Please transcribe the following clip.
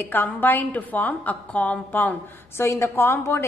Combine to form a compound. So இந்த compound.